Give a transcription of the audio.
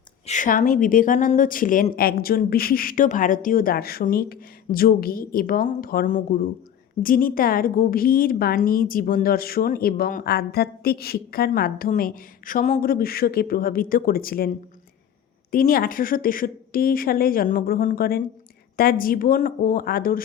স্বামী বিবেকানন্দ ছিলেন একজন বিশিষ্ট ভারতীয় দার্শনিক, যোগী এবং ধর্মগুরু, যিনি তার গভীর বাণী, জীবন দর্শন এবং আধ্যাত্মিক শিক্ষার মাধ্যমে সমগ্র বিশ্বকে প্রভাবিত করেছিলেন। তিনি 1863 সালে জন্মগ্রহণ করেন। তার জীবন ও আদর্শ।